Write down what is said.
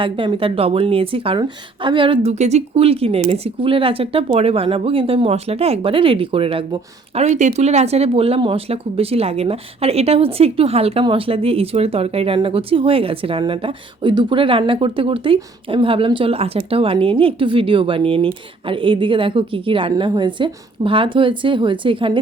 লাগবে, আমি তার ডবল নিয়েছি, কারণ আমি আরও 2 কেজি কুল কিনে এনেছি। কুলের আচারটা পরে বানাবো, কিন্তু আমি মশলাটা একবারে রেডি করে রাখবো। আর ওই তেঁতুলের আচারে বললাম মশলা খুব বেশি লাগে না। আর এটা হচ্ছে একটু হালকা মশলা দিয়ে ইঁচড়ের তরকারি রান্না করছি, হয়ে গেছে রান্নাটা। ওই দুপুরে রান্না করতে করতেই আমি ভাবলাম চলো আচারটাও বানিয়ে নিই, একটু ভিডিও বানিয়ে নিই। আর এইদিকে দেখো কী কী রান্না হয়েছে। ভাত হয়েছে এখানে।